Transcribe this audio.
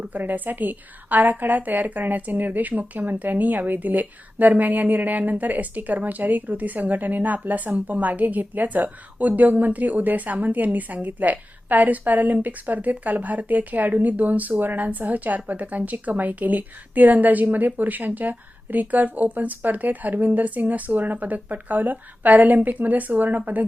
करण्यासाठी आराखडा तयार करण्याचे निर्देश मुख्यमंत्र्यांनी यावेळी दिले. दरम्यान, या निर्णयानंतर एसटी कर्मचारी कृती संघटनेनं आपला संप मागे घेतल्याचं उद्योगमंत्री उदय सामंत यांनी सांगितलंय. पॅरिस पॅरालिम्पिक स्पर्धेत काल भारतीय खेळाडूंनी दोन सुवर्णांसह चार पदकांची कमाई केली. तिरंदाजीमध्ये पुरुषांच्या रिकर्व्ह ओपन स्पर्धेत हरविंदर सिंगनं सुवर्णपदक पटकावलं. पॅरालिम्पिकमध्ये सुवर्णपदक.